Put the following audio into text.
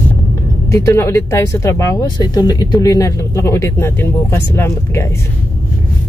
Dito na ulit tayo sa trabaho. So ituloy na lang ulit natin bukas. Salamat, guys.